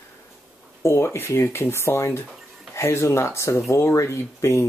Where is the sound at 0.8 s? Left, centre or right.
Left.